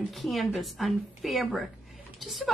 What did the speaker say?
Canvas, on fabric, just about.